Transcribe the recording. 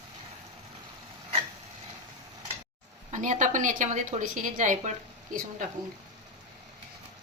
आणि आता आपण याच्यामध्ये थोडीशी हे जायफळ किसून टाकून घेऊ.